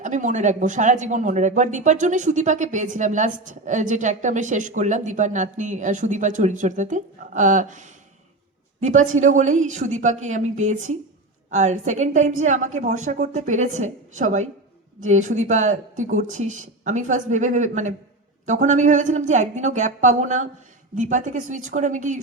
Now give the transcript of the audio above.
আমি মনে রাখবো, সারা জীবন মনে রাখবো। আর দীপার জন্য সুদীপাকে পেয়েছিলাম লাস্ট যে ট্র্যাকটা আমি শেষ করলাম দীপার নাতনি সুদীপা চরিত্রটাতে, দীপা ছিল বলেই সুদীপাকে আমি পেয়েছি। আর সেকেন্ড টাইম যে আমাকে ভরসা করতে পেরেছে সবাই যে সুদীপা তুই করছিস, আমি ফার্স্ট ভেবে ভেবে মানে তখন আমি ভেবেছিলাম যে একদিনও গ্যাপ পাবো না, দীপা থেকে সুইচ করে আমি কি।